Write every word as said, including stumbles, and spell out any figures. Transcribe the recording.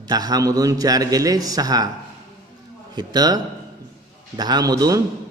दहामधून चार गेले सहा. इथं दहामधून.